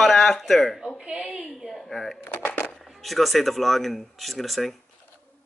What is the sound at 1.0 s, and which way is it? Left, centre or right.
Speech, centre.